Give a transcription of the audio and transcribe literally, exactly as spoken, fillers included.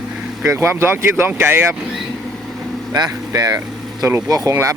เกิดความสองจิตสองใจครับ นะแต่สรุปก็คงรับ